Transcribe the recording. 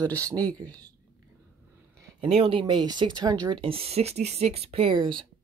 Of the sneakers. And they only made 666 pairs.